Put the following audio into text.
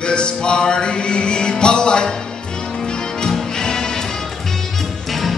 This party polite.